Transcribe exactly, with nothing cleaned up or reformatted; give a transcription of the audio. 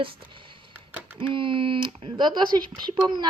Jest mm, to dosyć przypomina.